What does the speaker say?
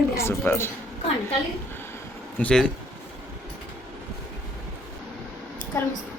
Super. చేది. కళ్ళు మూసుకో.